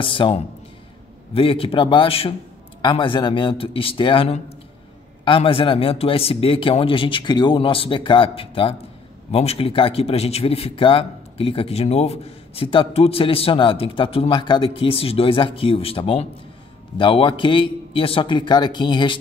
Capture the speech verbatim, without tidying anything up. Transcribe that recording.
Ação. Veio aqui para baixo, armazenamento externo, armazenamento U S B, que é onde a gente criou o nosso backup, tá? Vamos clicar aqui para a gente verificar, clica aqui de novo, se tá tudo selecionado, tem que tá tudo marcado aqui, esses dois arquivos, tá bom? Dá o OK e é só clicar aqui em